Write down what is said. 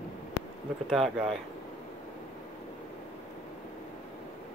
Look at that guy.